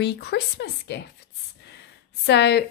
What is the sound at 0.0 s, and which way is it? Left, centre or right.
A woman's voice, left.